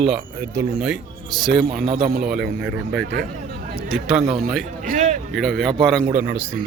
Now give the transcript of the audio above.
ఎద్దులు ఉన్నాయి, సేమ్ అన్నదమ్ముల వలె ఉన్నాయి. రెండు అయితే దిట్టంగా ఉన్నాయి. ఇక్కడ వ్యాపారం కూడా నడుస్తుంది.